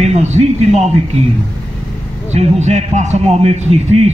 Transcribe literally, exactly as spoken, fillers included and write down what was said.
Apenas vinte e nove quilos. Seu José passa momentos difíceis.